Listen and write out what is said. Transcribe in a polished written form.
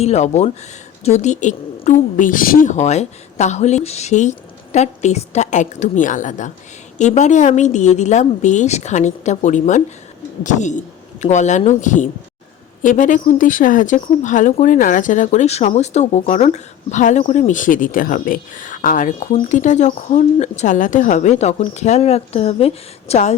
লবণ যদি একটু বেশি হয় তাহলে সেইটার টেস্টটা একদমই আলাদা। এবারে আমি দিয়ে দিলাম বেশ খানিকটা পরিমাণ ঘি, গলানো ঘি। এবারে খুন্তির সাহায্যে খুব ভালো করে নাড়াচাড়া করে সমস্ত উপকরণ ভালো করে মিশিয়ে দিতে হবে। আর খুন্তিটা যখন চালাতে হবে তখন খেয়াল রাখতে হবে চাল।